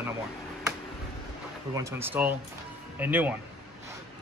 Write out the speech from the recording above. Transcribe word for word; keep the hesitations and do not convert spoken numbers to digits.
No more. We're going to install a new one.